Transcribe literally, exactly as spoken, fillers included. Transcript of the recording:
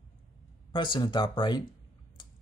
Press in the top right.